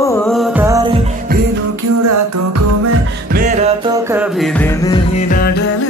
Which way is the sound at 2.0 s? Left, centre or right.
Right.